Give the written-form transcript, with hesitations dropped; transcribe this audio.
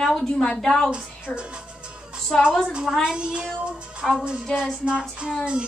I would do my dog's hair. So I wasn't lying to you. I was just not telling the